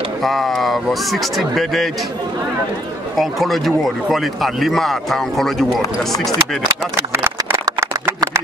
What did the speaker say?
About 60 bedded oncology ward. We call it Alima Ata Oncology Ward. The 60 bedded. That is going to be.